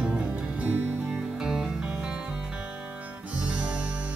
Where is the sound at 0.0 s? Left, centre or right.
Centre.